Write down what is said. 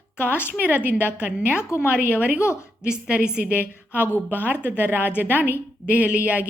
ಕಾಶ್ಮೀರದಿಂದ ಕನ್ಯಾಕುಮಾರಿಯವರೆಗೂ ವಿಸ್ತರಿಸಿದೆ ಹಾಗೂ ಭಾರತದ ರಾಜಧಾನಿ ದೆಹಲಿಯಾಗಿದೆ.